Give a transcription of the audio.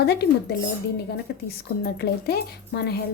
మొదటి ముద్దలో దీన్ని కనుక తీసుకున్నట్లయితే మన హెల్త్.